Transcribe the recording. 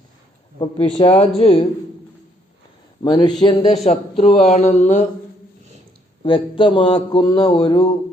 അപ്പൊ പിശാച് മനുഷ്യന്റെ ശത്രുവാണെന്ന് വ്യക്തമാക്കുന്ന ഒരു